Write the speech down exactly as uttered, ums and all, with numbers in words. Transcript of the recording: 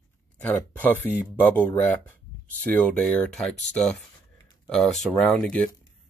Kind of puffy bubble wrap, sealed air type stuff uh, surrounding it.